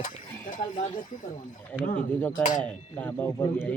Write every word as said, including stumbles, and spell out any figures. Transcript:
તો કાલ બાર શું કરવાનું? એને કીધું તો ખરા, કાબા ઉપર બેસી.